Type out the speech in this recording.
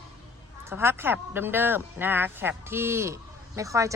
สภาพแคปเดิมๆนะคะแคปที่ไม่ค่อยจะ